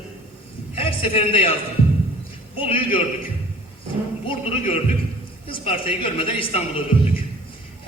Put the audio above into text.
Her seferinde yazdım. Bolu'yu gördük. Burdur'u gördük. Isparta'yı görmeden İstanbul'a döndük.